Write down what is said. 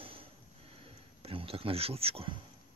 Прямо так на решеточку.